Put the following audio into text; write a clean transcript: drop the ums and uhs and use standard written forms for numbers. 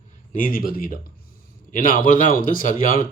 நீதிபதியிடம். ஏன்னா அவர் தான் வந்து சரியான.